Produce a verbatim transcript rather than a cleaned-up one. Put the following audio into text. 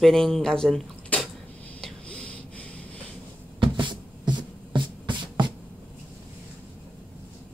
Spinning as in.